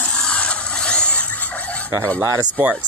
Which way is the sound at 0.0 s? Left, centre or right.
Centre.